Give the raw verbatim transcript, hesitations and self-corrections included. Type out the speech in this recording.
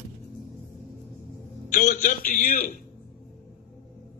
So it's up to you.